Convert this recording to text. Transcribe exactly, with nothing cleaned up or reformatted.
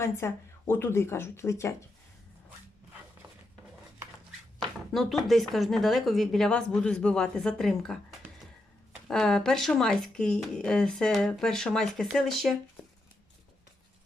Отуди, кажуть, летять. Ну тут десь, кажуть, недалеко від- біля вас будуть збивати. Затримка. Е, Першомайський, е, се- Першомайське селище.